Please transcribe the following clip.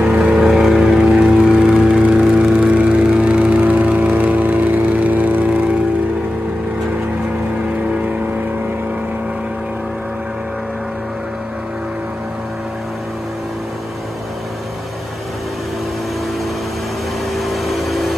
(no speech)